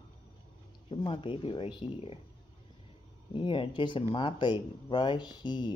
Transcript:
You're my baby right here. Yeah, this is my baby right here.